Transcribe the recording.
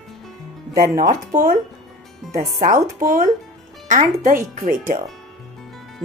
The North Pole, the South Pole and the equator.